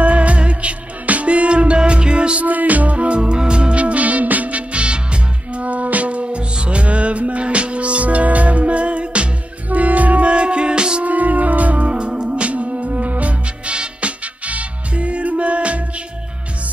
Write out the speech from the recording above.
Bilmek istiyorum. Sevmek, sevmek, bilmek istiyorum. Bilmek.